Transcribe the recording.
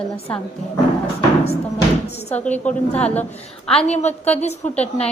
सांगते. असं मस्त मग सगळीकडून झालं आणि मग कधीच फुटत नाही.